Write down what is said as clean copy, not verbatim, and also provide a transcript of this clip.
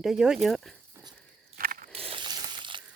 ได้เยอะเยอะ